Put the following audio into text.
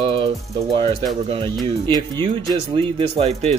Of the wires that we're gonna use. If you just leave this like this,